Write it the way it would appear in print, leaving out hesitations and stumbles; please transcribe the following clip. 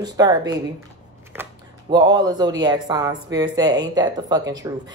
Start, baby. Well, all the zodiac signs, Spirit said, ain't that the fucking truth?